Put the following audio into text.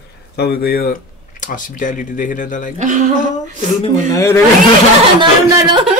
तपाईँको यो हस्पिटालिटी देखेर त लाइक रुनै मन लाग्यो। नरौ नरौ।